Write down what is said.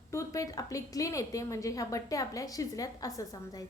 Toothpaste आपली clean येते, म्हणजे ह्या बट्ट्या आपल्या शिजल्यात असं समजायचं.